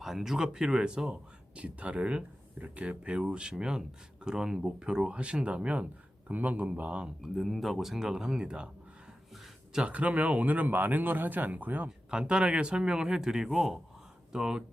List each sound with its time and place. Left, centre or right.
0.0 s speech: centre; by 7.1 s right
7.2 s speech: centre
9.3 s a sound: centre
9.8 s speech: right
11.9 s speech: centre